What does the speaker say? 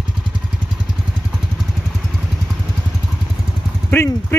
Pring, pring.